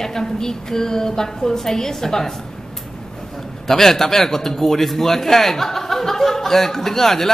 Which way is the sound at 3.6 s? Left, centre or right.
Centre.